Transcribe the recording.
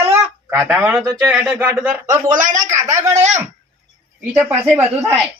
કાઢાવાનો તો છે હેડે ગાડું તાર. તો બોલાય ના કાધા ગણે એમ. ઈ તો પછી બધું થાય.